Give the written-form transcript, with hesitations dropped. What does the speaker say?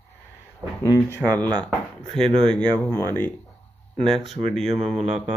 इंशाअल्लाह फिर होएगी अब हमारी नेक्स्ट वीडियो में मुलाकात।